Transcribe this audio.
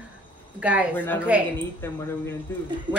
Guys, we're not only gonna eat them, what are we gonna do?